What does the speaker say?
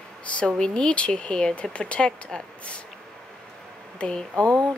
So we need you here to protect us." They all